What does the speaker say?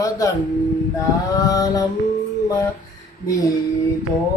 దండాలమ్మ నీతో.